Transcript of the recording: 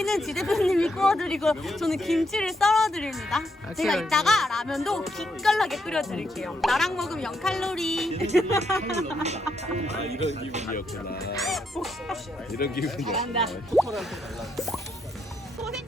는 지 대표님이 구워드리고 저는 김치를 썰어드립니다. 제가 이따가 라면도 기깔나게 끓여드릴게요. 나랑 먹으면 0칼로리. 아, 이런 기분이었구나. 이런 기분이었구나.